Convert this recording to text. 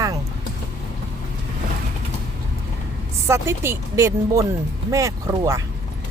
าง สถิติเด่นบนแม่ครัว